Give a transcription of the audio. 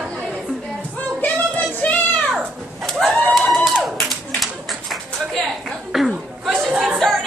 Give him the chair! Okay. Questions can start.